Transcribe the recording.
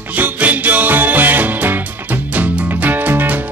You've been doing?